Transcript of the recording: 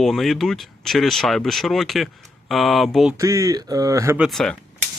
Вони йдуть через шайби широкі, болти ГБЦ.